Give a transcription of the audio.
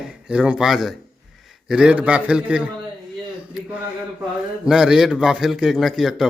এরকম পাওয়া যায় red baffle cake. না, red baffle cake নাকি একটা।